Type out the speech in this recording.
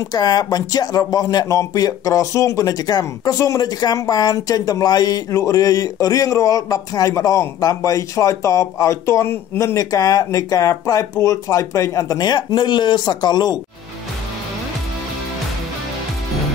ការបញ្ជាក់របស់អ្នកនាំពាក្យក្រសួងពាណិជ្ជកម្ម។ ក្រសួងពាណិជ្ជកម្មបានចេញតម្លៃលក់រាយរៀងរាល់10ថ្ងៃម្ដង ដើម្បីឆ្លើយតបឲ្យទាន់និន្នាការនៃការប្រែប្រួលថ្លៃប្រេងឥន្ធនៈនៅលើសកលលោក។